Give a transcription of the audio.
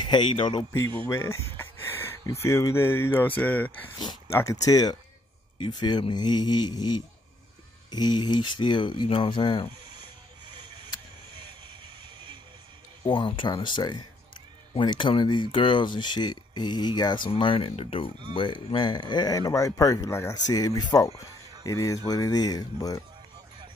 Hate on them people, man. You feel me? There, you know what I'm saying? I could tell. You feel me? He still, you know what I'm saying? What I'm trying to say. When it comes to these girls and shit, he got some learning to do. But, man, it ain't nobody perfect, like I said before. It is what it is. But